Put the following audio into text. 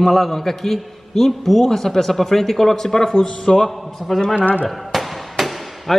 Uma alavanca aqui, empurra essa peça para frente e coloca esse parafuso só, não precisa fazer mais nada. Aí.